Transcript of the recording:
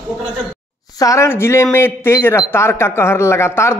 सारण जिले में तेज रफ्तार का कहर लगातार।